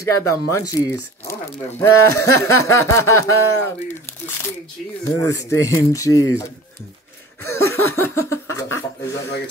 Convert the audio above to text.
Got the munchies. I don't have no munchies. The steamed cheese. The steamed cheese. Is that like a